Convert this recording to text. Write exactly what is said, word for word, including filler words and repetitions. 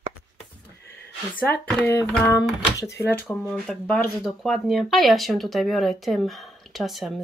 Zakrywam. Przed chwileczką myłam tak bardzo dokładnie, a ja się tutaj biorę tym czasem.